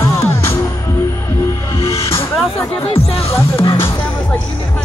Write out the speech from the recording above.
But also, I can't believe Sam left us. Sam was like, you need to find